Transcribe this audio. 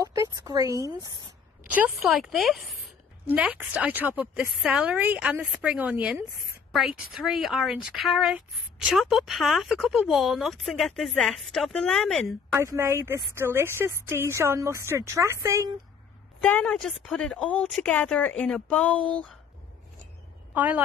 Up its greens, just like this. Next, I chop up the celery and the spring onions. Grate 3 orange carrots. Chop up half a cup of walnuts and get the zest of the lemon. I've made this delicious Dijon mustard dressing. Then I just put it all together in a bowl. I like